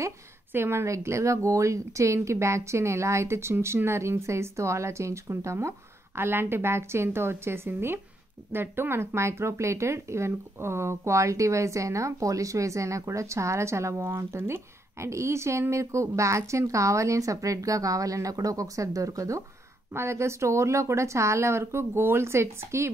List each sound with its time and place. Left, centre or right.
0.5 s speech: right